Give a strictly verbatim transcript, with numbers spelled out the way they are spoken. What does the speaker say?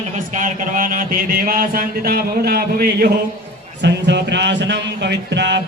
નમસ્કાર કરવાના. તે દેવા શાંતિદા ભવદા ભવેયુઃ. સંસપ્રાસનમ પવિત્રા.